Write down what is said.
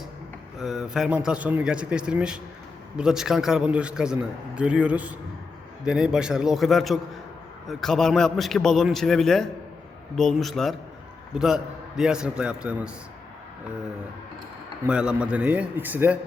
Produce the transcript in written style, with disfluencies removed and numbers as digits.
Fermentasyonunu gerçekleştirmiş. Burada çıkan karbondioksit gazını görüyoruz. Deney başarılı. O kadar çok kabarma yapmış ki balonun içine bile dolmuşlar. Bu da diğer sınıfta yaptığımız mayalanma deneyi. İkisi de.